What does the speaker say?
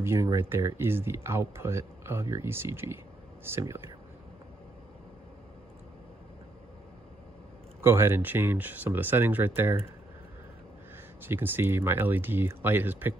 Viewing right there is the output of your ECG simulator. Go ahead and change some of the settings right there. So you can see my LED light has picked